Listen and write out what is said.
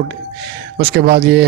उसके बाद ये।